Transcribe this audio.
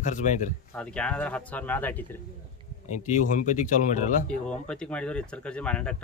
ಖರ್ಚು ಬಂದೈತ್ರಿ? ಅದಕ್ಕೆ ಏನಾದ್ರ 10,000 ಮ್ಯಾಲ ದಾಟೈತ್ರಿ. ಐತಿ ಈಗ ಹೋಮಿಯೋಪತಿಗೆ ಚಾಲೂ ಮಾಡಿರಲ್ಲ? ಈಗ ಹೋಮಿಯೋಪತಿಕ್ ಮಾಡಿದ್ರಿ, ಇಚ್ಚರ್ ಖರ್ಚು ಮನೆ ಡಾಕ್ಟರ್.